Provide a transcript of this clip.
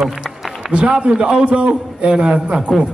We zaten in de auto en nou kom op.